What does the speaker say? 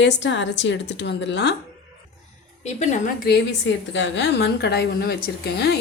பேஸ்ட்டாக அரைச்சி எடுத்துகிட்டு வந்துடலாம். இப்போ நம்ம கிரேவி செய்கிறதுக்காக மண் கடாய் ஒன்று வச்சுருக்கேங்க.